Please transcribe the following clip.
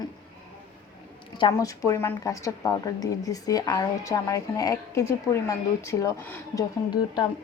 চামচ পরিমাণ custard powder দিয়ে দিছি। আর হচ্ছে আমার এখানে 1 কেজি পরিমাণ দুধ ছিল। যখন দুধটা